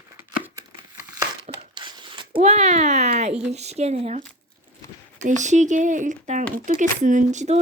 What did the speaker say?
와, 이게 시계네요. 네, 시계 일단 어떻게 쓰는지도.